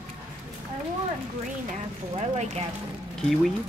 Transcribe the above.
I want green apple. I like apple. Kiwi?